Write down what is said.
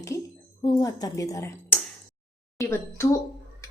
ಹೂವು ತಂದಿದ್ದಾರೆ ಇವತ್ತು.